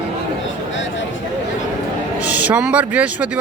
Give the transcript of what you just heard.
সোমবার বৃহস্পতিবার।